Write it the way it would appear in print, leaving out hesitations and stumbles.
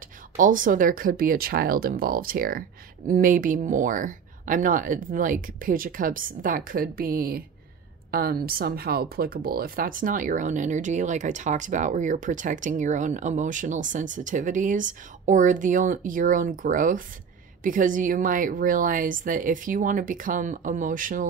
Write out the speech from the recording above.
Also, there could be a child involved here. Maybe more. I'm not, like, Page of Cups, that could be somehow applicable. If that's not your own energy, like I talked about, where you're protecting your own emotional sensitivities or your own growth, because you might realize that if you want to become emotionally